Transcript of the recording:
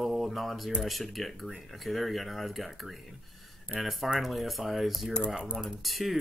non-zero, I should get green. Okay, there we go. Now I've got green. And if finally, if I zero out 1 and 2,